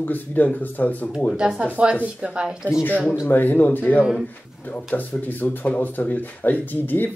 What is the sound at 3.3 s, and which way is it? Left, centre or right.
Speech, left.